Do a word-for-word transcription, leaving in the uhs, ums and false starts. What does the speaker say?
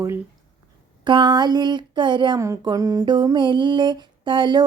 കാലിൽ കരം കൊണ്ടുമെല്ലെ തലോ.